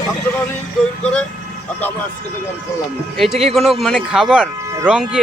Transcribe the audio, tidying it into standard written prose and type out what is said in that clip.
তৈরি করে আমরা আজকে থেকে আর করলাম না। এটা কি কোনো মানে খাবার রং কি?